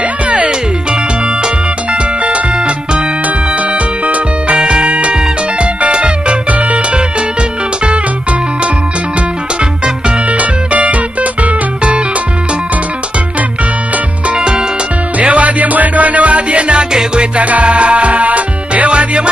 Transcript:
Hey! Nĩwathiĩ Mwendwa, nĩwathiĩ na ngĩgwĩtaga, nĩwathiĩ.